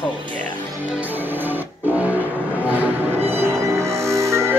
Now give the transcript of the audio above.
Oh yeah.